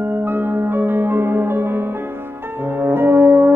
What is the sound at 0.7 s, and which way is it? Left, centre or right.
Music, right.